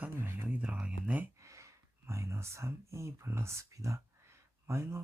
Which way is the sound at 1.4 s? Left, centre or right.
Right.